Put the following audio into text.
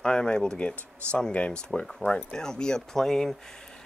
I am able to get some games to work. Right now we are playing